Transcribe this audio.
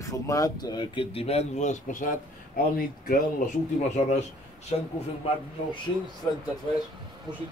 Informat aquest divendres passat a la nit que en les últimes hores s'han confirmat 933 positius.